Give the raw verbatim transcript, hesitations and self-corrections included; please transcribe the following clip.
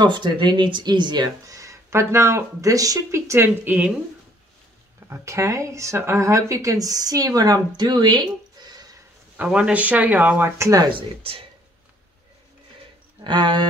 Softer, then it's easier. But now this should be turned in. Okay, so I hope you can see what I'm doing. I want to show you how I close it. Uh,